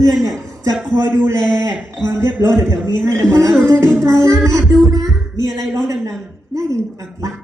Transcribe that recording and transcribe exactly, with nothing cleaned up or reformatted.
พื่อนเนี่ยจะคอยดูแลความเรียบร้อยแถวๆนี้ให้นะหมอ อยู่กันไกลๆ ห้ามแอบดูนะ มีอะไรร้องดัง ได้เลย ๆอ่ะ